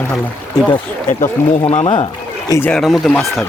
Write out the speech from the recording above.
এটা একটা মোহনা না, এই জায়গাটার মধ্যে মাছ থাকে।